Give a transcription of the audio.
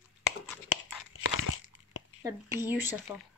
They're beautiful.